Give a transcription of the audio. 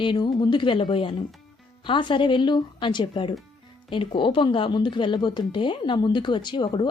నేను ముందుకు వెళ్ళబోయాను. హా సరే వెళ్ళు అని చెప్పాడు. నేను కోపంగా ముందుకు వెళ్ళబోతుంటే నా ముందుకు వచ్చి ఒకడు